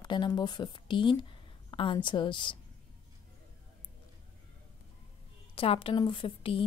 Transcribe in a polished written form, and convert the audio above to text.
Chapter number 15 answers. Chapter number 15.